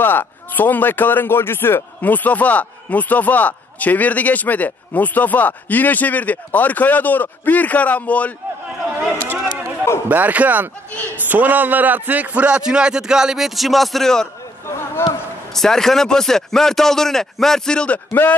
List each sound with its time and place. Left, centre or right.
0.0 s speech: left
10.0 s a man's voice: right; by 14.3 s centre
15.0 s a sound: left
15.5 s speech: centre